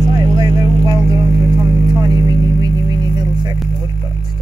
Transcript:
Although they're all welded onto a tiny, tiny, weeny, weeny, weeny little circuit board, but